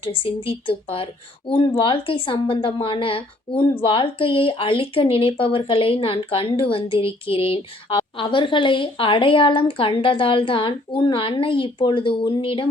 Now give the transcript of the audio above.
சிந்தித்துப் பார். உன் வாழ்க்கை சம்பந்தமான உன் வாழ்க்கையை அழிக்க நினைப்பவர்களை நான் கண்டு வந்திருக்கிறேன். அவர்களை அடையாளம் கண்டதால் தான் உன் அன்னை இப்பொழுது உன்னிடம்.